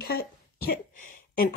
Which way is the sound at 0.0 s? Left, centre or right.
Left.